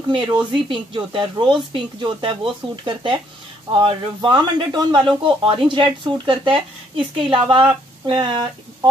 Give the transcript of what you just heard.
में रोजी पिंक जो होता है, रोज पिंक जो होता है वो सूट करता है। और वार्म अंडरटोन वालों को orange red suit करता है। इसके अलावा।